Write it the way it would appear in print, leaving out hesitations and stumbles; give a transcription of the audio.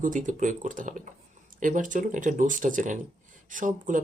গতিতে প্রয়োগ করতে হবে। এবার চলুন এটা ডোজটা জেনে নিই। সবগুলো।